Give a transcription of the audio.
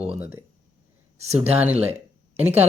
പോകുന്നത്. സുഡാനിലെ.